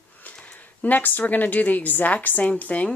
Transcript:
Next, we're going to do the exact same thing.